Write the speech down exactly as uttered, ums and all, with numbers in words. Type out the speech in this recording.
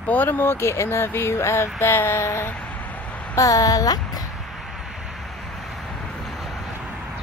Baltimore getting a view of the black.